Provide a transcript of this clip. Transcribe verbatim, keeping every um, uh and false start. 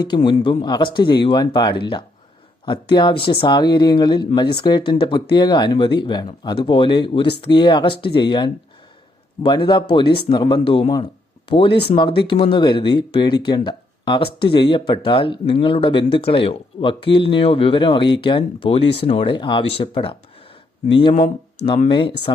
മണിക്ക് മുൻപും അറസ്റ്റ് ചെയ്യുവാൻ പാടില്ല. അത്യാവശ്യ സാഹചര്യങ്ങളിൽ മജിസ്ട്രേറ്റിന്റെ പ്രത്യേക അനുമതി വേണം. അതുപോലെ ഒരു സ്ത്രീയെ അറസ്റ്റ് ചെയ്യാൻ വനിതാ പോലീസ് നിർബന്ധവുമാണ്. പോലീസ് മർദ്ദിക്കുമെന്ന് കരുതി പേടിക്കേണ്ട. അറസ്റ്റ് ചെയ്യപ്പെട്ടാൽ നിങ്ങളുടെ ബന്ധുക്കളെയോ വക്കീലിനെയോ വിവരം അറിയിക്കാൻ പോലീസിനോട് ആവശ്യപ്പെടാം. നിയമം നമ്മെ.